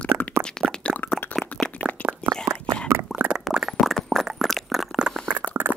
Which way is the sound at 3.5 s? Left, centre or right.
Centre.